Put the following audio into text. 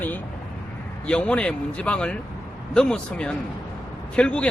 영혼의 문지방을 넘어서면 결국에.